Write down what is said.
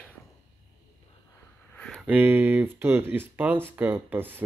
И в то испанска.